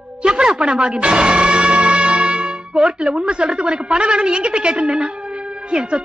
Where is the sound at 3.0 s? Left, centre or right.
Right.